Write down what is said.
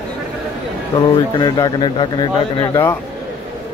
چلو وی Canada, Canada, Canada, Canada.